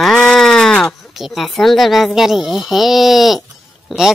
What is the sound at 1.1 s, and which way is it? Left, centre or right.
Speech, centre.